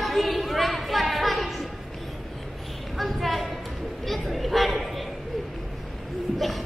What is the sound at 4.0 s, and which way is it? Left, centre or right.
Chatter, centre.